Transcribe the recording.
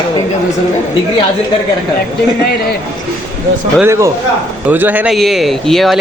Degree हासिल करके रखा है. एक्टिंग नहीं रे. वो देखो, वो जो है ना, ये वाले.